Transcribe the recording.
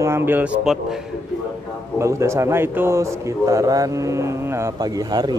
Ngambil spot bagus dari sana itu sekitaran pagi hari.